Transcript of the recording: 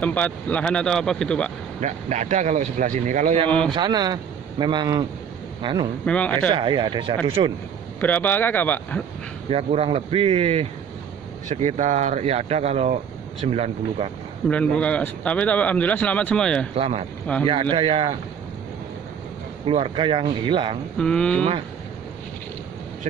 Tempat lahan atau apa gitu, Pak? Nggak ada kalau sebelah sini. Kalau yang sana memang anu, desa, memang ada. Ya, desa dusun. Berapa kakak, Pak? Ya kurang lebih sekitar ya ada kalau 90 kakak. 90 kakak. Tapi alhamdulillah selamat semua ya? Selamat. Ya ada ya keluarga yang hilang. Cuma.